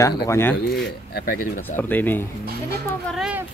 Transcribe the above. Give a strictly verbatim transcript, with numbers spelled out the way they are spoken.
Ya, pokoknya. Jadi efeknya Seperti ini. Ini powernya.